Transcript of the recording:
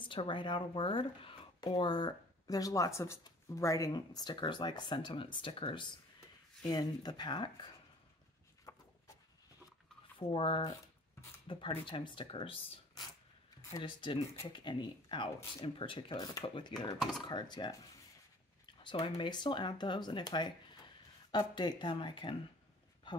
To write out a word, or there's lots of writing stickers, like sentiment stickers in the pack for the Party Time stickers. I just didn't pick any out in particular to put with either of these cards yet. So I may still add those, and if I update them, I can post.